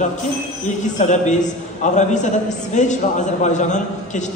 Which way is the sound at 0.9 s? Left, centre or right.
Left.